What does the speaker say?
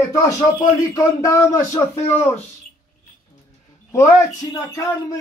Τόσο πολύ κοντά μας ο Θεός, που έτσι να κάνουμε.